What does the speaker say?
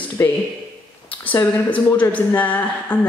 To be. So we're going to put some wardrobes in there, and